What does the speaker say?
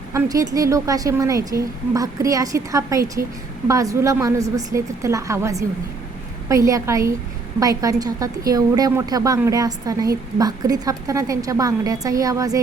आमच्या इथले लोक असे म्हणायचे, भाकरी अशी थापायची, बाजूला माणूस बसले तर त्याला आवाज येऊ नये. पहिल्या काळी बायकांच्या हातात एवढ्या मोठ्या बांगड्या असतानाही भाकरी थापताना त्यांच्या बांगड्याचाही आवाज.